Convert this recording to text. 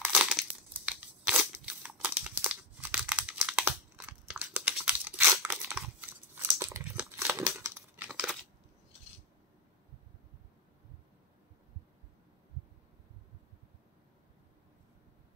(no speech)